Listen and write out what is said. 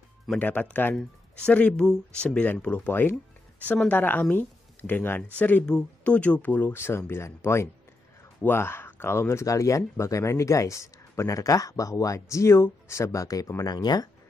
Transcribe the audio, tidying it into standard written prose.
mendapatkan 1090 poin, sementara Ami dengan 1079 poin. Wah, kalau menurut kalian bagaimana nih guys? Benarkah bahwa Gio sebagai pemenangnya?